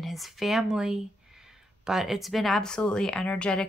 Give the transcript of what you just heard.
His family. But it's been absolutely energetic.